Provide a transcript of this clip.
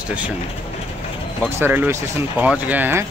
Station, Buxar railway station पहुंच गए हैं।